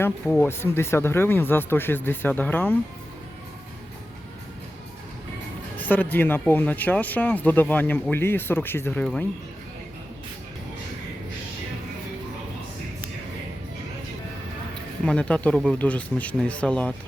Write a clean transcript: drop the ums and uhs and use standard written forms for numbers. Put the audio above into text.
По 70 гривень за 160 грам. Сардіна повна чаша з додаванням олії 46 гривень. У мене тато робив дуже смачний салат.